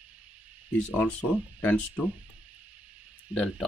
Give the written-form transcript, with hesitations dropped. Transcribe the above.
is also tends to delta.